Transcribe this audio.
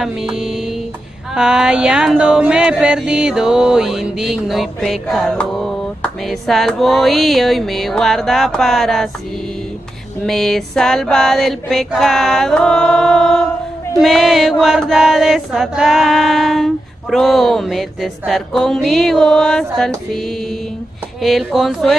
Mí, hallándome perdido, indigno y pecador, me salvó y hoy me guarda para sí. Me salva del pecado, me guarda de Satán, promete estar conmigo hasta el fin. El consuelo.